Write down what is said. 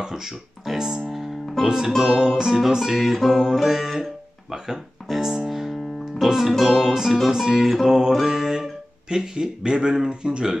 Bakın şu Es. Do si do si do si do re. Bakın Es. Do si do si do si do re. Peki B bölümünün ikinci ölçüsü.